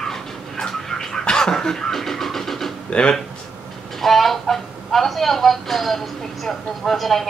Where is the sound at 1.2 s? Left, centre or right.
Centre.